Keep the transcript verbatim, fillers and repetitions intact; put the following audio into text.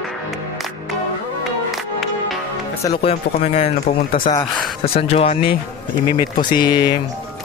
Kasalukuyan po kami ngayon na pumunta sa, sa San Giovanni. Imimit po si